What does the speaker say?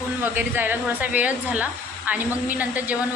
वगैरे जायला थोडासा वेळच झाला आणि मग मी नंतर जेवण.